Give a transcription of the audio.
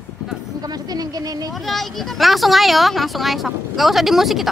Enggak, maksudnya ning kene iki. Langsung ayo, langsung ayo sok. Gak usah di musik kita.